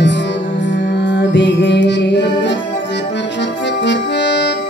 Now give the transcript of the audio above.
ಸಾದಿಗೆ.